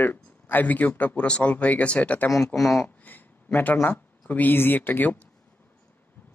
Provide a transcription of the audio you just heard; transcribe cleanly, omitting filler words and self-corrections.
Ivy কিউবটা পুরো solve হয়ে গেছে। এটা তেমন কোনো ম্যাটার না, খুবই ইজি একটা কিউব।